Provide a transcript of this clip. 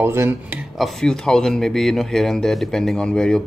A few thousand maybe, you know, here and there, depending on where you're